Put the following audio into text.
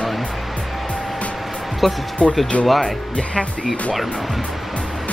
Plus it's 4th of July. You have to eat watermelon.